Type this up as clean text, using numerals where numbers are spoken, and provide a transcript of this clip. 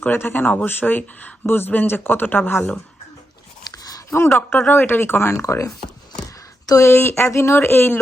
করে থাকেন অবশ্যই বুঝবেন যে কতটা ভালো, এবং ডক্টররাও এটা রিকমেন্ড করে। তো এই অ্যাভিনোর এই